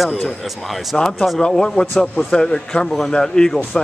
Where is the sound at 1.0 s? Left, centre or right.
Centre.